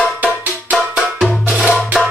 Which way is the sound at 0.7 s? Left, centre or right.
Centre.